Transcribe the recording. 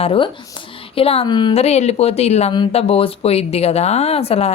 ఇలా అందరూ వెళ్ళిపోతే ఇల్లంతా బోసిపోయిద్ది కదా అసలు.